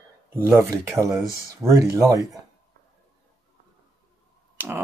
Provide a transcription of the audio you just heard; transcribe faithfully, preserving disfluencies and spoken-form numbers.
Lovely colours, really light.